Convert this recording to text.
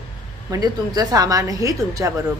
म्हणजे तुमचं सामानही तुमच्याबरोबर.